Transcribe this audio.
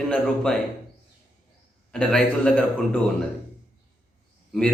రూపాయి అంటే రైతుల దగ్గర కొంటూ ఉన్నది. మీరు.